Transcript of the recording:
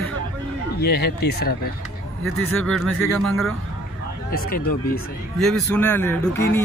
ये है तीसरा पेट। ये तीसरे पेट में इसके क्या मांग रहे हो? इसके 2.20 है। ये भी सोने वाली है, डुकी नहीं।